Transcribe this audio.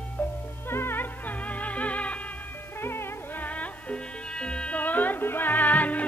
Sarta rela korban.